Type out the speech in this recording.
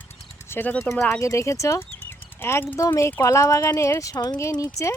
সেটা তো তোমরা আগে দেখেছো। একদম এই কলা বাগানের সঙ্গে নিচে।